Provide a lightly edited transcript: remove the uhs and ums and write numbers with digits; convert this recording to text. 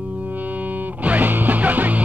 Break the country.